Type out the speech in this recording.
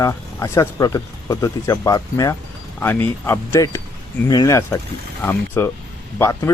अशाच पद्धतीच्या बातम्या आणि अपडेट मिळण्यासाठी आमचं बातमी.